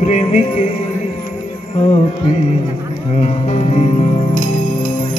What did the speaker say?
প্রেমিকের অপেক্ষা।